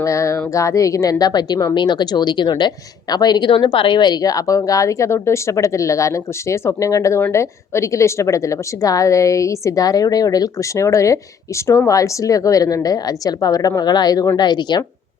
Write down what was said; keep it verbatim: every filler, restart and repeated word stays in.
ഗാഥ ചോദിക്കുന്നത് എന്താ പറ്റി മമ്മി എന്നൊക്കെ ചോദിക്കുന്നുണ്ട്. അപ്പോൾ എനിക്ക് തോന്നുന്നു പറയുമായിരിക്കും. അപ്പോൾ ഗാഥയ്ക്ക് അതൊട്ടും ഇഷ്ടപ്പെടത്തില്ല. കാരണം കൃഷ്ണയെ സ്വപ്നം കണ്ടതുകൊണ്ട് ഒരിക്കലും ഇഷ്ടപ്പെടത്തില്ല. പക്ഷെ ഗാ ഈ സിതാരയുടെ ഉടൽ കൃഷ്ണയോടൊരു ഇഷ്ടവും വാത്സല്യമൊക്കെ വരുന്നുണ്ട്. അത് ചിലപ്പോൾ അവരുടെ മകളായതുകൊണ്ടായിരിക്കാം.